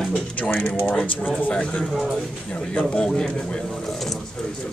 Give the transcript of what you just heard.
Joining New Orleans with the fact that you got a bowl game to win.